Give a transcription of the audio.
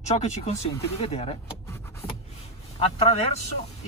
Ciò che ci consente di vedere attraverso.